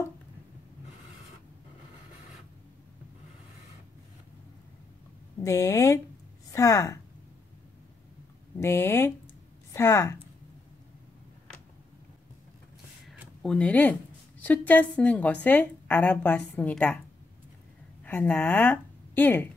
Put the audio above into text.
넷, 사, 넷, 사. 오늘은 숫자 쓰는 것을 알아보았습니다. 하나, 1.